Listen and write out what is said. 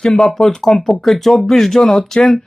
কিংবা কমপক্ষে 24 জন হচ্ছেন।